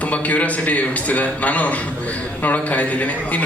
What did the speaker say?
ತುಂಬ ಕ್ಯೂರಿಯಾಸಿಟಿ ಹುಟ್ಟಿಸ್ತಿದೆ. ನಾನು ನೋಡೋಕೆ ಕಾಯ್ತಿದ್ದೀನಿ ಇನ್ನು.